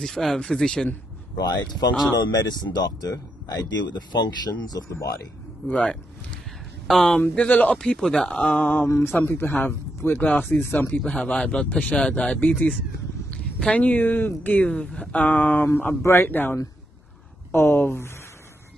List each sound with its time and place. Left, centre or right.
0.0 s speech: centre
1.4 s speech: left
5.7 s speech: centre
6.9 s speech: centre
7.2 s speech: left
11.1 s speech: centre; by 18.1 s left